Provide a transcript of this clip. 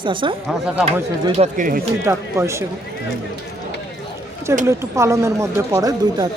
চাচা? হ্যাঁ চাচা, হয়েছে, দুই দাঁত করে হয়েছে। দুই দাঁত বয়সের, যেগুলো একটু পালনের মধ্যে পড়ে, দুই দাঁত।